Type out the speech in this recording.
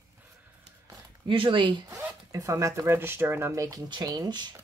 Usually, if I'm at the register and I'm making change,